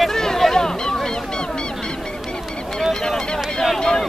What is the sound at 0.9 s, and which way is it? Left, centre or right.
Honk, left.